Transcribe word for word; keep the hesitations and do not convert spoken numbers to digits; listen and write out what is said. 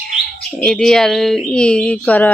এটি আর ই করা।